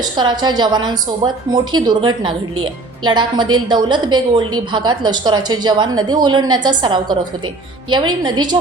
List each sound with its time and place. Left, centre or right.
0.0 s a woman's voice: centre